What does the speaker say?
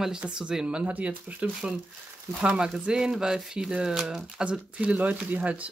Das zu sehen. Man hat die jetzt bestimmt schon ein paar Mal gesehen, weil viele Leute, die halt